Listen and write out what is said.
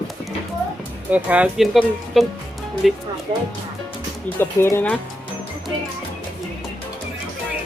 เออขากินต้อง กินกับพื้นเลยนะ